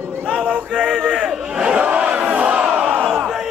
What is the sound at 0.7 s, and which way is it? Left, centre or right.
Speech, centre.